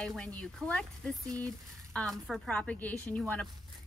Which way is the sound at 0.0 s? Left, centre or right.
Centre.